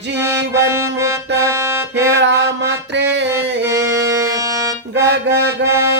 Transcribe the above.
जीवन मुक्त हेळा मात्रे ग ग ग.